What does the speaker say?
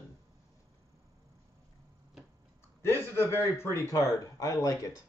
This is a very pretty card. I like it.